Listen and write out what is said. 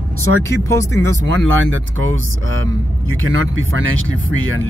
So I keep posting this one line that goes, you cannot be financially free unless